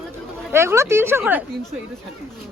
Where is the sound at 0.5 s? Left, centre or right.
Centre.